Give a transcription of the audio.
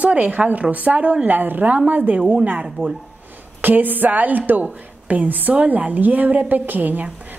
Orejas rozaron las ramas de un árbol. ¡Qué salto!, pensó la liebre pequeña.